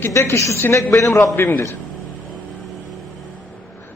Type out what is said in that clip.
Ki de ki şu sinek benim Rabbimdir.